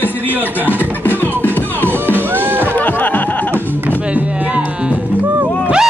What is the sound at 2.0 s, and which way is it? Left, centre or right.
Music, right.